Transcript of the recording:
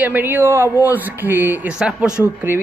Bienvenido a vos que estás por suscribir.